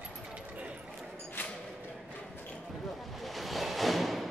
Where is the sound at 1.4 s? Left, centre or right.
Left.